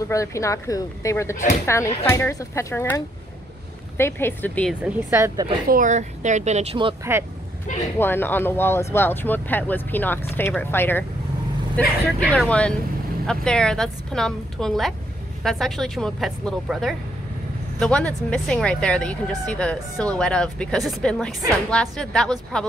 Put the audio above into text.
Brother Pinok, who they were the two founding fighters of Petchrungruang, they pasted these, and he said that before there had been a Chamuakpet one on the wall as well. Chamuakpet was Pinok's favorite fighter. This circular one up there, that's Panam Tuong Lek. That's actually Chamuakpet's little brother. The one that's missing right there that you can just see the silhouette of because it's been like sun blasted, that was probably